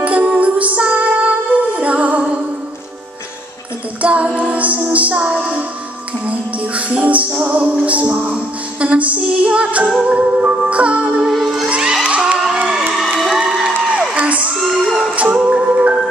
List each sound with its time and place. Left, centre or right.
0.0 s music: right
4.0 s child singing: right
4.4 s music: right
11.1 s music: centre
11.6 s music: centre
12.6 s crowd: centre
13.2 s a sound: centre
14.1 s crowd: right
14.6 s a sound: centre
15.1 s music: right